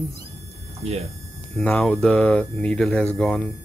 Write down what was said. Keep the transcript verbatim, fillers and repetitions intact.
Yeah. Now the needle has gone.